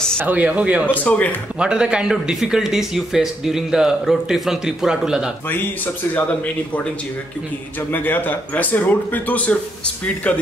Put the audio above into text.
हो गया, हो गया, बस हो गया। What are the kind of difficulties you faced during the road trip from Tripura to Ladakh? वही सबसे ज्यादा मेन इंपॉर्टेंट चीज है, क्योंकि जब मैं गया था वैसे रोड पे तो सिर्फ स्पीड का।